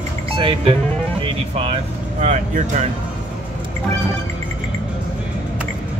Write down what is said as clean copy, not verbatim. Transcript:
Saved it. 85. All right, your turn.